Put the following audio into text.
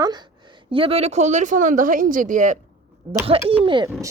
Ya böyle kolları falan daha ince diye daha iyi mi?